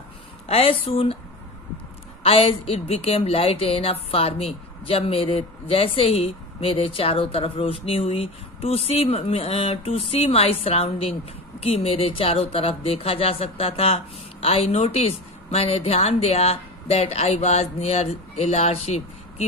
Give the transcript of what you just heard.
As soon as it became light enough for me, जब मेरे जैसे ही मेरे चारों तरफ रोशनी हुई, to see my surrounding, की मेरे चारों तरफ देखा जा सकता था। I notice, मैंने ध्यान दिया, that I was near a large ship, कि।